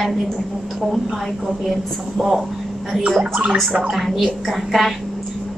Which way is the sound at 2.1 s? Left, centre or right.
Centre.